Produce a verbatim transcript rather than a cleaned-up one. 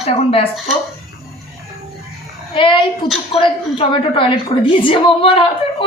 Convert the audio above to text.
এখন ব্যস্ত। এই পুচুক করে টমেটো টয়লেট করে দিয়েছে মাম্মার হাতের।